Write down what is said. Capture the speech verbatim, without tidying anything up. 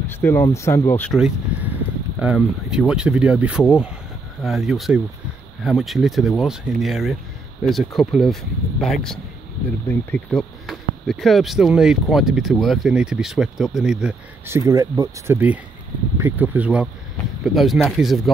Still on Sandwell Street. Um, if you watched the video before, uh, you'll see how much litter there was in the area. There's a couple of bags that have been picked up. The curbs still need quite a bit of work. They need to be swept up. They need the cigarette butts to be picked up as well. But those nappies have gone.